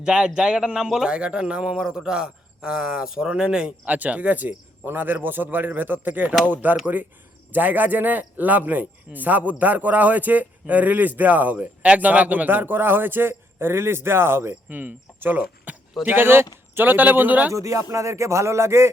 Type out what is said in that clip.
জায়গাটার নাম বলো। জায়গাটার নাম আমার অতটা স্মরণে নেই। আচ্ছা। ঠিক আছে, ওনাদের বসত বাড়ির ভেতর থেকে এটাও উদ্ধার করি। জায়গা জেনে লাভ নেই, সাপ উদ্ধার করা হয়েছে, রিলিজ দেওয়া হবে। সাপ উদ্ধার করা হয়েছে, রিলিজ দেওয়া হবে। চলো তো যাই ঠিক আছে, হোক, এই চলো তাহলে বন্ধুরা। ভিডিওটা যদি আপনাদেরকে ভালো লাগে।